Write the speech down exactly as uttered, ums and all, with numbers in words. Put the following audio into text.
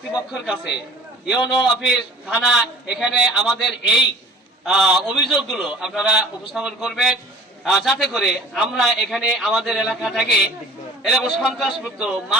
কর্তৃপক্ষের কাছে, UNO office, থানা, এখানে আমাদের এই আহ, অভিযোগগুলো আপনারা উপস্থাপন করবেন, আহ, যাতে করে আমরা এখানে আমাদের এলাকাটাকে এরকম সন্ত্রাসমুক্ত।